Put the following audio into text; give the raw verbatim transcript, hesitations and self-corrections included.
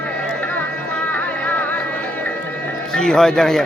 কি হয় দেখা যাক।